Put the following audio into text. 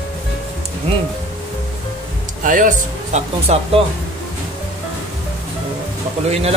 Ayos, saktong-sakto. So, pakuluin na lang.